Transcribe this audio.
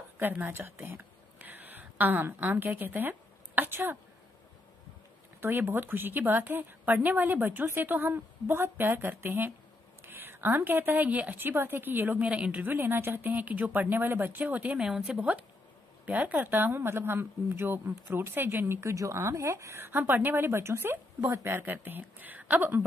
करना चाहते हैं। आम क्या कहता है, अच्छा तो ये बहुत खुशी की बात है, पढ़ने वाले बच्चों से तो हम बहुत प्यार करते हैं। आम कहता है ये अच्छी बात है कि ये लोग मेरा इंटरव्यू लेना चाहते हैं कि जो पढ़ने वाले बच्चे होते हैं मैं उनसे बहुत प्यार करता हूँ, मतलब हम जो फ्रूट्स है, जो आम है, हम पढ़ने वाले बच्चों से बहुत प्यार करते हैं। अब।